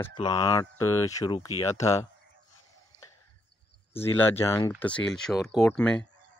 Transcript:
Plant शुरू किया था ज़िला झंग तहसील शोरकोट में।